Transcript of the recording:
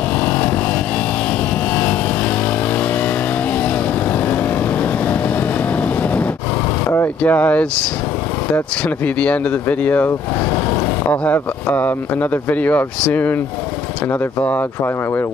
Alright guys, that's gonna be the end of the video. I'll have another video up soon, another vlog, probably my way to